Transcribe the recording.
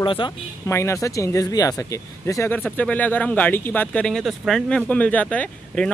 थोड़ा सा माइनर सा चेंजेस भी आ सके। जैसे अगर सबसे पहले अगर हम गाड़ी की बात करेंगे तो फ्रंट में हमको मिल जाता है।